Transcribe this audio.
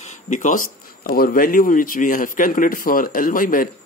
Because our value which we have calculated for Ly by